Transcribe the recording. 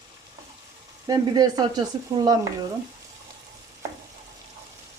Ben biber salçası kullanmıyorum.